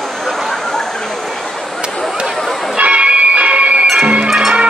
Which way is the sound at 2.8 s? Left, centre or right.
Right.